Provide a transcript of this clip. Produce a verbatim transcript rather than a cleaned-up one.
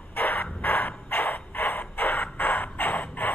(no speech)